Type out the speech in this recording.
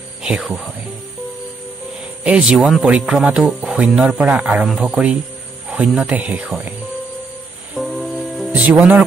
শেষো হয়। এই জীৱন পৰিক্ৰমাটো শূন্যৰ পৰা আৰম্ভ কৰি শূন্যতে শেষ হয়। জীৱনৰ।